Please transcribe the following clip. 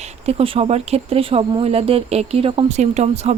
দেখো, সবার ক্ষেত্রে সব মহিলাদের একই রকম সিমটমস হবে।